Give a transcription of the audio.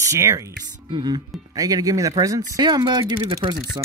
Cherries. Mm-mm. Are you gonna give me the presents? Yeah, I'm gonna give you the presents, son.